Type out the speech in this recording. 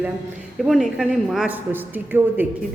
এবং এখানে মা ষষ্ঠীকেও দেখিয়ে।